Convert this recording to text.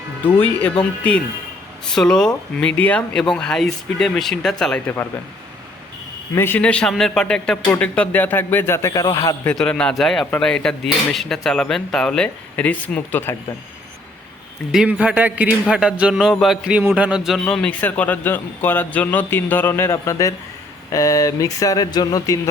2 এবং 3, slow, medium এবং high স্পিডে মেশিনটা চালাইতে পারবেন। মেশিনের সামনের পাটে একটা প্রোটেক্টর দেওয়া থাকবে যাতে কারো হাত ভেতরে না যায়। আপনারা এটা দিয়ে মেশিনটা চালাবেন, তাহলে রিস্ক মুক্ত থাকবেন। ডিম ফাটা, ক্রিম ফাটার জন্য বা ক্রিম উঠানোর জন্য, মিক্সার করার জন্য তিন ধরনের আপনাদের মিক্সারের জন্য তিন।